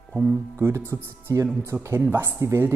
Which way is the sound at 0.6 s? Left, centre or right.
Right.